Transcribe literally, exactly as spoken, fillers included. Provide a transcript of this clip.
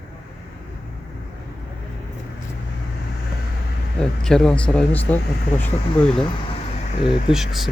Evet, kervansarayımız da arkadaşlar böyle. Ee, dış kısım.